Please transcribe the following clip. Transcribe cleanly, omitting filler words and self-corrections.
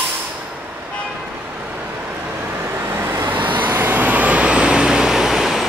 (no speech)